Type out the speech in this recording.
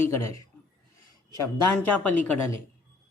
पलीकडे असणं, शब्दांच्या पलीकडले.